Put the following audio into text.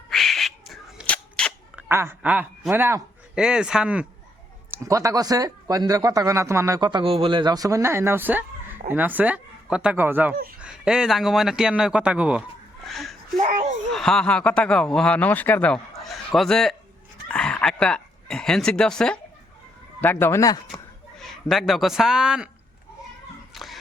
আহ আহ ময়না, এ সান কথা কছে, কদিন ধরে কথা কয় না, তোমার নয় কথা কো বলে যাও ময়না, এনা হচ্ছে, এনা হচ্ছে, কথা কও যাও। এই জাঙ্গ ময়না টিয়ার নয় কথা কব। হ্যাঁ হ্যাঁ, কথা কও। হ্যাঁ, নমস্কার দাও। কজে একটা হ্যান্ডশেক দাও, সে ডাক দাও ময়না, ডাক দাও কসান।